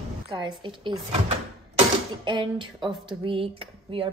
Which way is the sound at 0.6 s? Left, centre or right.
Centre.